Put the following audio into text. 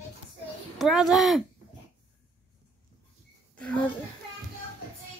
Brother! Brother.